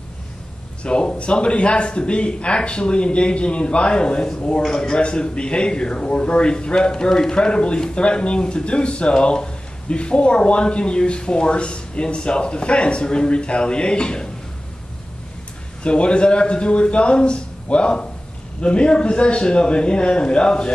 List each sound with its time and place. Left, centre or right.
0.8 s a man's voice: left
4.6 s a man's voice: centre
5.0 s a man's voice: left
15.8 s a man's voice: left